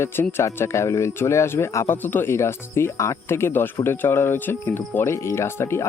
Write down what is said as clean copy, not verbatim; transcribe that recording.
যাচ্ছেন, চার চাকা অ্যাভেলেবেল চলে আসবে। আপাতত এই রাস্তাটি 8 থেকে 10 ফুটের চওড়া রয়েছে, কিন্তু পরে এই রাস্তাটি